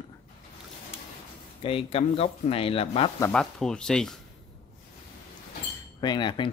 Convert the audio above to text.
Cây cắm gốc này là bát Fuji, phen là phen.